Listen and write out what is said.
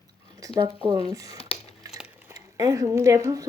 6 dakika olmuş. En bunu da yapalım.